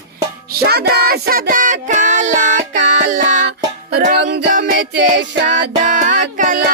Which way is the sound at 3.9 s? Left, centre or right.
Right.